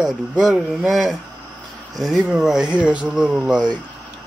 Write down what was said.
Gotta do better than that. And even right here, it's a little like.